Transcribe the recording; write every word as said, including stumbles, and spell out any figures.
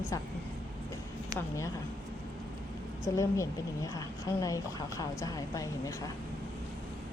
สัก ฝั่งเนี้ยค่ะ จะเริ่มเห็นเป็นอย่างนี้ค่ะ ข้างในขาวๆจะหายไปเห็นไหมคะ